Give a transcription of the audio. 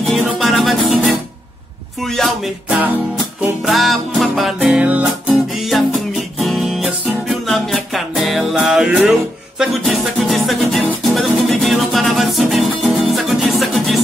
Não parava de subir. Fui ao mercado comprar uma panela e a formiguinha subiu na minha canela. Eu sacudi, sacudi, sacudi, mas a formiguinha não parava de subir. Sacudi, sacudi.